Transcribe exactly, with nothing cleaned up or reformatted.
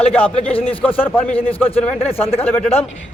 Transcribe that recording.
వాళ్ళకి అప్లికేషన్ తీసుకొస్తారు, పర్మిషన్ తీసుకొచ్చిన వెంటనే సంతకాలు పెట్టడం.